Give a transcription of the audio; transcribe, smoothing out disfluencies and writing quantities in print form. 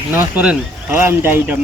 নামাজ পড়েন? হ্যাঁ, আমি যাই।